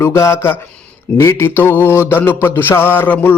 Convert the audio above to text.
గాక నీటితో దనుప దుషారముల్.